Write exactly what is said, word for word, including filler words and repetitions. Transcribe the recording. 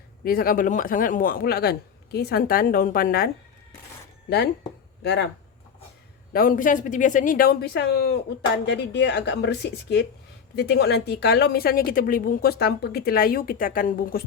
Dia akan berlemak sangat, muak pula kan. Okey, santan, daun pandan dan garam. Daun pisang seperti biasa ni daun pisang hutan, jadi dia agak meresik sikit. Kita tengok nanti kalau misalnya kita boleh bungkus tanpa kita layu, kita akan bungkus.